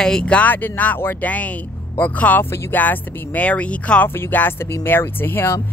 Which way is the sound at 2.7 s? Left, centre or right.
Left.